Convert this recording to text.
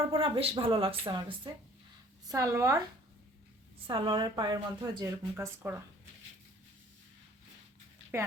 পরা বেশ ভালো লাগছে আমার কাছে। সালোয়ারের পায়ের মধ্যে যেরকম কাজ করা।